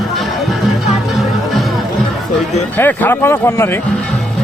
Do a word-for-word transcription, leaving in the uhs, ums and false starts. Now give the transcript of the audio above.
হ্যাঁ, খারাপ কথা কর না রে।